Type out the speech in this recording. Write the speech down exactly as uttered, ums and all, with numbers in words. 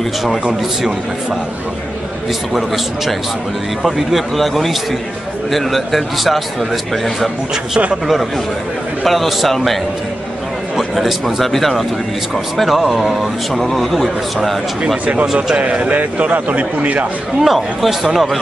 Che ci sono le condizioni per farlo, visto quello che è successo, voglio dire, proprio i due protagonisti del, del disastro dell'esperienza Bucci sono proprio loro due, paradossalmente. Poi le responsabilità è un altro tipo di discorso, però sono loro due i personaggi. Quindi secondo te l'elettorato li punirà? No, questo no, perché